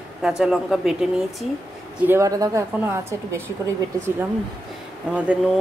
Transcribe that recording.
কাঁচা লঙ্কা বেটে নিয়েছি। জিরে বাটা দেখো এখনও আছে, একটু বেশি করেই বেটেছিলাম। এর মধ্যে নুন।